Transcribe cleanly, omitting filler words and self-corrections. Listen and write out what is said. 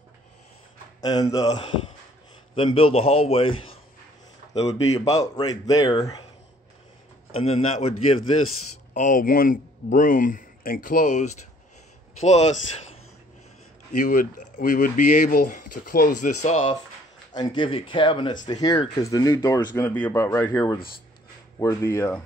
And then build a hallway that would be about right there. And then that would give this all one room enclosed. Plus, we would be able to close this off and give you cabinets to here, because the new door is going to be about right here where the